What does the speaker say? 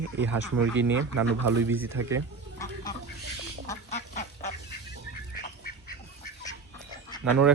এই হাঁস মুরগি নিয়ে নানু ভালোই বিজি থাকে। নানুর।